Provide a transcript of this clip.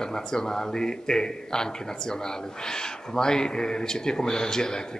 Internazionali e anche nazionali. Ormai l'ICT è come l'energia elettrica.